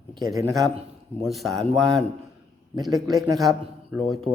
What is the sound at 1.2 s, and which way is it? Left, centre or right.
Speech, centre.